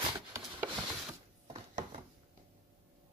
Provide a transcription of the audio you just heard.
(no speech)